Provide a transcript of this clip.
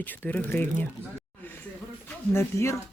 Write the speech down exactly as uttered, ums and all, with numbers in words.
чотири гривні. Набір.